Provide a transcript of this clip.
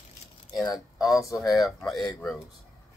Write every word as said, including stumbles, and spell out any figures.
And I also have my egg rolls.